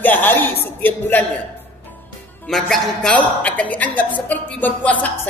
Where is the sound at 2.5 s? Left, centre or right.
Centre.